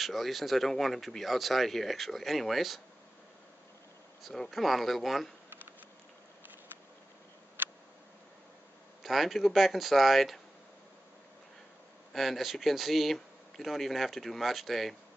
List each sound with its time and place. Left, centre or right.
0.0 s speech: centre
4.2 s speech: centre
7.6 s tick: right
9.0 s speech: centre
12.1 s speech: centre